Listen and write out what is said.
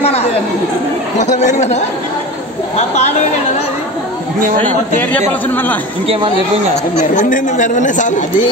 ఇంకేమన్నా చెప్పు. ఇంకా మెరమనే చాలు.